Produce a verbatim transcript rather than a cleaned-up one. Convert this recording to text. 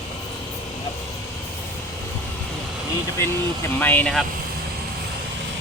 ครับ นี่จะเป็นเข็มไม้นะครับ